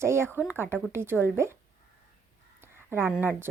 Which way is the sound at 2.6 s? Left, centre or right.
Right.